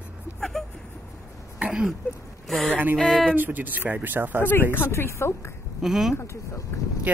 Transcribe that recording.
Well, anyway, which would you describe yourself as, please? Probably country folk. Country folk.